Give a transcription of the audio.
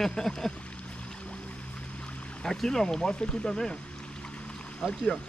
Aqui, meu amor, mostra aqui também, ó. Aqui, ó.